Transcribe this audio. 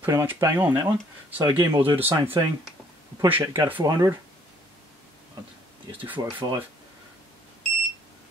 Pretty much bang on that one. So again, we'll do the same thing. We'll push it, go to 400. Just do 405.